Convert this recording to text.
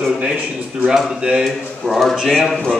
Donations throughout the day for our JAM program.